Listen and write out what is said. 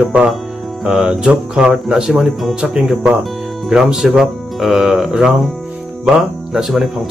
Job card, na·simangni pangchakenggipa Gram Sevakrang ba na·simangni.